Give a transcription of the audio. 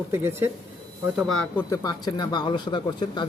করতে গেছেন, হয়তো বা করতে পারছেন না বা অলসতা করছেন, তাদের।